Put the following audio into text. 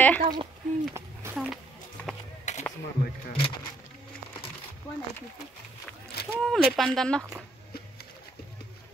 Oh, le panda nok.